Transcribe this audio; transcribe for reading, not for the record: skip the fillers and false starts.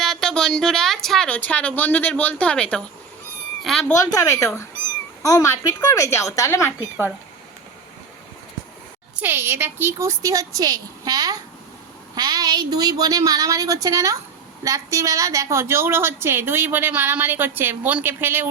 তো বন্ধুরা, ছাড়ো ছাড়ো, বন্ধুদের বলতে হবে তো। হ্যাঁ, বলতে হবে তো। ও মারপিট করবে, যাও তাহলে মারপিট করো। হচ্ছে এটা কি কুস্তি হচ্ছে? হ্যাঁ হ্যাঁ, এই দুই বোনে মারামারি করছে কেন রাত্রিবেলা? দেখো জৌড় হচ্ছে, দুই বোনে মারামারি করছে, বোনকে ফেলে।